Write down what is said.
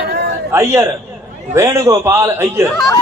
Iyer, Venugopal Iyer.